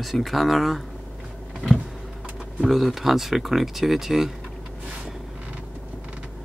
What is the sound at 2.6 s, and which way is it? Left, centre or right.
Speech, centre.